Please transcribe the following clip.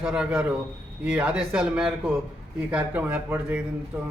గారు ఈ ఆదేశాల మేరకు ఈ కార్యక్రమం ఏర్పాటు చేయడం.